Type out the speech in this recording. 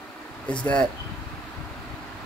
Is that